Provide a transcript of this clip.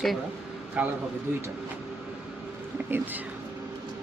Colour হবে দুইটা। এই যে।